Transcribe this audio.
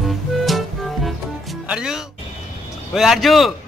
Arju, ওই আরজু।